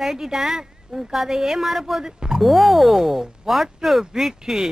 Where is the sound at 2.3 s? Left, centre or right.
Centre.